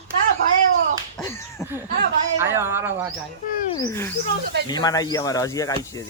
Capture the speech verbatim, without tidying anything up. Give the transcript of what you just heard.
તારા ભાઈ આવ્યો, તારા ભાઈ. આયો, મારો વાઘ આયો. મહેમાન આવી ગયા અમારા, હજી એક આવી છે.